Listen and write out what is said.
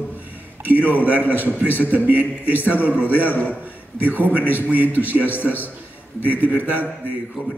Quiero dar la sorpresa también. He estado rodeado de jóvenes muy entusiastas, de verdad, de jóvenes.